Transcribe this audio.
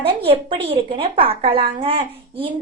எப்படி இருக்குன்னு பார்க்கலாங்க. இந்த